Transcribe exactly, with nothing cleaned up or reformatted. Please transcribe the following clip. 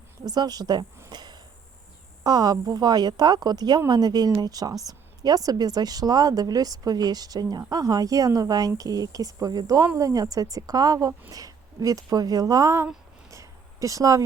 Завжди. А буває так, от є в мене вільний час. Я собі зайшла, дивлюсь сповіщення. Ага, є новенькі якісь повідомлення, це цікаво. Відповіла, пішла в